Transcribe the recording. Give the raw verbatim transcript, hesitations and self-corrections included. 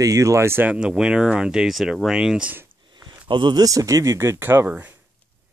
They utilize that in the winter on days that it rains. Although this will give you good cover.